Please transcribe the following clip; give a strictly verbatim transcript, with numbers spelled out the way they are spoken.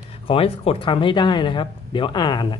ขอให้สะกดคำให้ได้นะครับ เดี๋ยวอ่านอะ